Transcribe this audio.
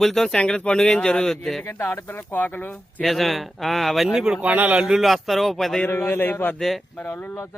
డబ్బులతో సంక్రాంతి పండుగ ఏం జరుగుద్ది. ఎందుకంటే ఆడపిల్ల కోకలు. నిజమే. అవన్నీ ఇప్పుడు కొనాలి, అల్లుళ్ళు వస్తారు, 10-20 వేలు అయిపోద్ది. మరి అల్లుళ్ళు వస్తారు.